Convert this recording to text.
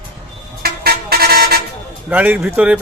গাড়ির ভিতরে।